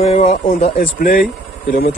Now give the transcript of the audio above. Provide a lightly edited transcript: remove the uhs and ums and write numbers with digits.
Nueva Honda X-Blade, kilómetro.